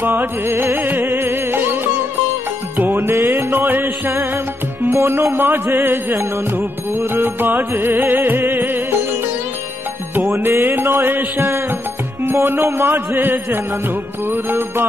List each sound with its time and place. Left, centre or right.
0.0 s music: right
3.0 s music: right
10.3 s music: right